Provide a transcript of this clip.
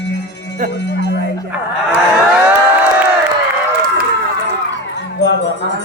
वा, वा।